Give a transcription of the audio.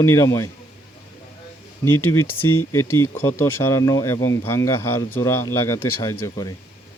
নিরাময়। নিউট্রিভিট সি এটি ক্ষত সারানো এবং ভাঙ্গা হাড় জোড়া লাগাতে সাহায্য করে।